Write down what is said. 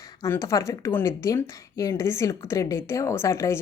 అంత పర్ఫెక్ట్గా ఉండిద్ది. ఏంటిది సిల్క్ థ్రెడ్ అయితే ఒకసారి ట్రై.